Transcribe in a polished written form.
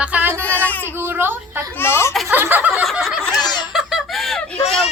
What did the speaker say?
Baka ano na lang siguro? Tatlo? Ikaw.